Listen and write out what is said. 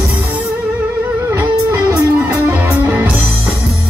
(no speech)